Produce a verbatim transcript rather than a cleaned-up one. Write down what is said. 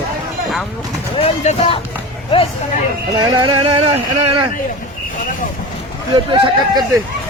না না না না না না না, তুই তুই সাক্ষাৎকার দে।